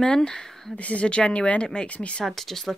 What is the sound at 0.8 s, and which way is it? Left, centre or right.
Speech, left.